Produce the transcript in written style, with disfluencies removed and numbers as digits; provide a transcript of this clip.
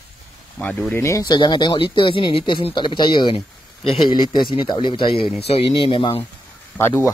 Madu dia ni. So jangan tengok liter sini. Liter sini tak boleh percaya ni. Okay, liter sini tak boleh percaya ni. So ini memang padu lah.